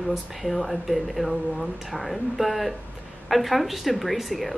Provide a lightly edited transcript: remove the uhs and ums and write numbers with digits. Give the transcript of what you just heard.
The most pale I've been in a long time, but I'm kind of just embracing it.